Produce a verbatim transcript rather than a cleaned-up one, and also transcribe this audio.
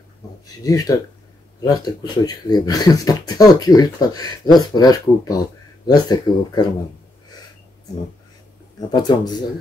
Вот, сидишь так, раз так кусочек хлеба подталкиваешь, раз фуражка упал, раз так его в карман. Вот. А потом.